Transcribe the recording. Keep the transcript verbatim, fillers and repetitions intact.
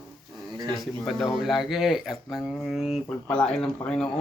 Sisimba daw lagi at nang pagpalain ng Panginoon.